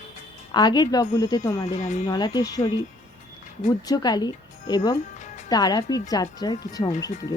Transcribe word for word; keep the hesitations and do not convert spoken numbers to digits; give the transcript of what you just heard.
আগের ব্লগগুলোতে তোমাদের আমি নলাটেশ্বরী, গুহ্যকালী এবং তারাপীঠ যাত্রার কিছু অংশ তুলে।